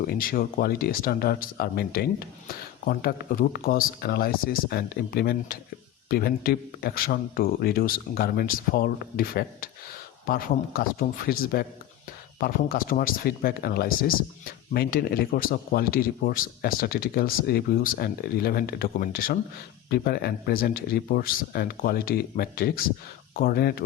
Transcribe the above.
To ensure quality standards are maintained, conduct root cause analysis and implement preventive action to reduce garments fault defect, perform customers feedback analysis, maintain records of quality reports, statistical reviews and relevant documentation, prepare and present reports and quality metrics, coordinate.